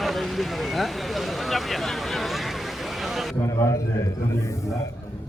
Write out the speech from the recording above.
வாழ்த்து திறந்து வைத்துள்ளார்.